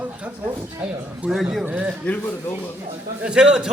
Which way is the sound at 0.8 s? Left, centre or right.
Centre.